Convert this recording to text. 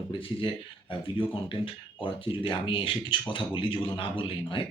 করেছি যে video content করাচ্ছি, যদি আমি এসে কিছু কথা বলি যেগুলো না বললেই নয়।